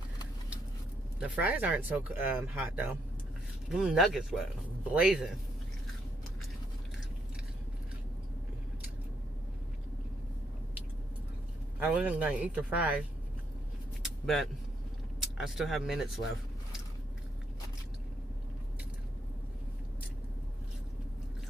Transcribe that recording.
The fries aren't so hot though. Them nuggets were blazing. I wasn't going to eat the fries, but I still have minutes left.